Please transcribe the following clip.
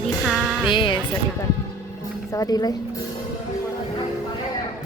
ดีค่ะ นี่ สวัสดีก่อน สวัสดีเลย